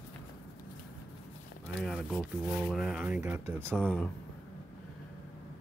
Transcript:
I ain't gotta go through all of that. I ain't got that time.